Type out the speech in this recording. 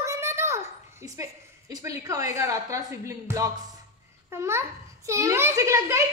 तो इस पे लिखा होएगा रात्रा sibling blogs. Lipstick लग गई।